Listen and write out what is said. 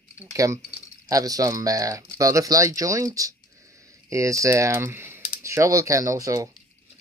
Can have some butterfly joint. His shovel can also.